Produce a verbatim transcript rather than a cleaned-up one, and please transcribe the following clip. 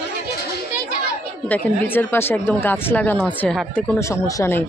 দেখেন বিচের পাশে একদম গাছ লাগানো আছে, হাঁটতে কোনো সমস্যা নেই।